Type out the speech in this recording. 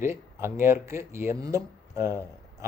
അങ്ങേർക്ക് എന്നും.